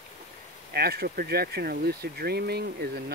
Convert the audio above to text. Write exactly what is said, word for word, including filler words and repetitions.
Astral projection or lucid dreaming is another.